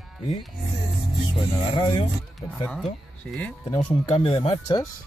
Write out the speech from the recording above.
Y suena la radio, perfecto. Ajá, sí. Tenemos un cambio de marchas.